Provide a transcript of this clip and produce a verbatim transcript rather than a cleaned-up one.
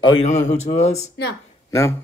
Oh, you don't know who Tua is? No. No?